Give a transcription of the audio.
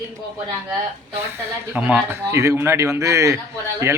போக போறாங்க. டோட்டலா. ஆமாம், இதுக்கு முன்னாடி வந்து போறாங்க.